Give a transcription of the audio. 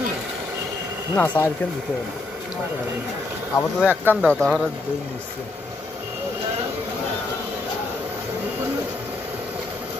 না, চার কেন দিতে হবে না, আপাতত এক কান দাও, তাহলে দুই নিচ্ছে।